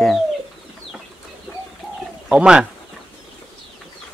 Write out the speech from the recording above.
Ôm à.